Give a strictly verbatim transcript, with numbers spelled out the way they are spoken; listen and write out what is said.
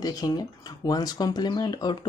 देखेंगे once complement और to.